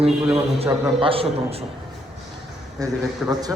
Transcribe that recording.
জমির পরিমাণ হচ্ছে আপনার 5 শতাংশ। এই যে দেখতে পাচ্ছেন।